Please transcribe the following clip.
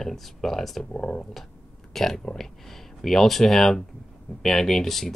as well as the world category. We are going to see